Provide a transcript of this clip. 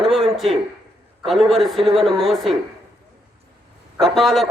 అనుభవించి కలువరి సిలువను మోసి కపాల.